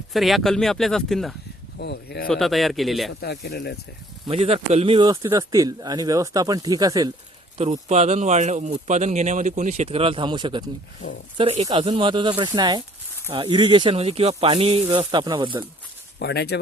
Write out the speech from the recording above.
Sir, ह्या कलमी आपल्याच असतील ना? हो, हे स्वतः तयार केलेल्या? स्वतः केलेल्याच आहे. म्हणजे जर कलमी व्यवस्थित असतील आणि व्यवस्थापन ठीक असेल तर उत्पादन घेण्यामध्ये कोणी शेतकऱ्याला थांबू शकत नाही. हो. सर, एक अजून महत्त्वाचा प्रश्न आहे इरिगेशन म्हणजे किंवा पाणी व्यवस्थापनाबद्दल. पाण्याच्या.